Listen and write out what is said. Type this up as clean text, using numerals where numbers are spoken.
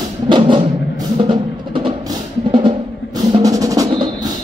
(no speech)